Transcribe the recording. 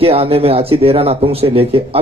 के आने में आची देरा नातुंग से लेके।